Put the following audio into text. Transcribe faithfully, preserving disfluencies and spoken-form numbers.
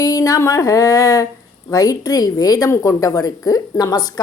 நமக. வயிற்றில் வேதம் கொண்டவருக்கு நமஸ்காரம்.